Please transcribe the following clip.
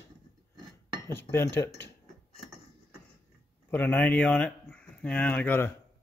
Just bent it, put a 90 on it, and I got a